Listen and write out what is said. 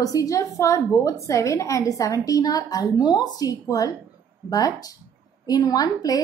Procedure for both 7 and 17 are almost equal, but in one place.